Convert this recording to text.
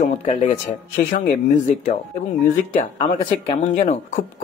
চমৎকার লেগেছে, সেই সঙ্গে মিউজিকটাও। এবং মিউজিকটা আমার কাছে কেমন যেন খুব